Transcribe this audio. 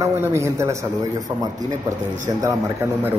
Buena mi gente, les saluda Jofa Martínez, perteneciente a la marca número